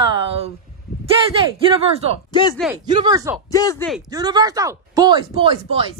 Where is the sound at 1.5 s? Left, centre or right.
Centre.